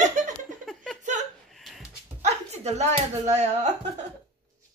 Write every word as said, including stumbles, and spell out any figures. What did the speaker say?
손. 옳지, 눌러요, 눌러요.